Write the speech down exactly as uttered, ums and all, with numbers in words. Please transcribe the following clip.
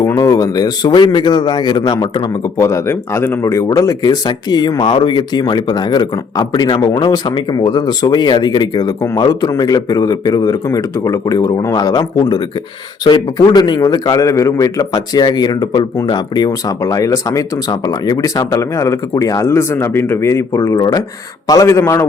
உணவு வந்து சுவை மிகுந்ததாக இருந்தால் மட்டும் நமக்கு போதாது, அது நம்மளுடைய உடலுக்கு சக்தியையும் ஆரோக்கியத்தையும் அளிப்பதாக இருக்கணும். அப்படி நம்ம உணவு சமைக்கும் போது அந்த சுவையை அதிகரிக்கிறதுக்கும் மருத்துவமைகளை பெறுவது பெறுவதற்கும் எடுத்துக்கொள்ளக்கூடிய ஒரு உணவாக தான் பூண்டு இருக்குது. ஸோ இப்போ பூண்டு நீங்கள் வந்து காலையில் வெறும் வயிற்றில் பச்சையாக இரண்டு பல் பூண்டு அப்படியேவும் சாப்பிடலாம், இல்லை சமைத்தும் சாப்பிடலாம். எப்படி சாப்பிட்டாலுமே அதில் இருக்கக்கூடிய அல்லிசின் அப்படின்ற வேதிப்பொருள்களோட பலவிதமான.